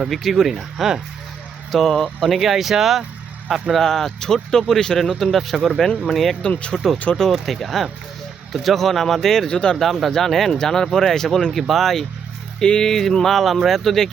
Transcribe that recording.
বিক্রি করি না। হ্যাঁ, তো অনেকে আইসা আপনারা ছোট্ট পরিসরে নতুন ব্যবসা করবেন, মানে একদম ছোট ছোট থেকে। হ্যাঁ, তো যখন আমাদের জুতার দামটা জানেন, জানার পরে আইসা বলেন কি ভাই এই মাল আমরা এত দিয়ে।